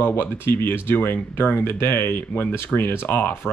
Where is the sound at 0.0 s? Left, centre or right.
Left.